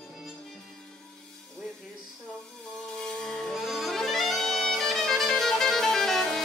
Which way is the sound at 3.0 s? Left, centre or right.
Centre.